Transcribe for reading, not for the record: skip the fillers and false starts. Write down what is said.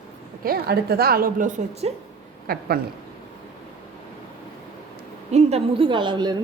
Okay, அடுத்ததாக அளவு blouse வச்சு கட் பண்ணலாம். இந்த முதுகு அளவுலேருந்து.